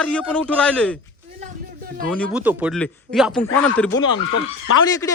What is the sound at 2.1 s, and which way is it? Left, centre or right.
A man's voice, centre.